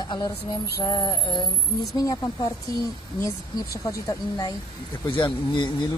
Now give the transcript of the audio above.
Ale rozumiem, że nie zmienia pan partii, nie przechodzi do innej. Jak powiedziałem, nie lubię.